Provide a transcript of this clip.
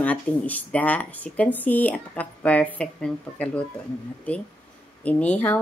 Ating isda. As you can see, apaka-perfect ng pagkaluto ng ating inihaw.